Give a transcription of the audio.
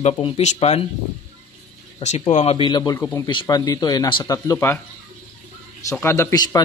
Iba pong fish pan. Kasi po ang available ko pong fish pan dito ay nasa tatlo pa. So kada fish pan